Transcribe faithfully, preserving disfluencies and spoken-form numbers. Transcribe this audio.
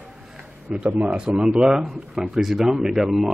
Notamment à son endroit, en président, mais également.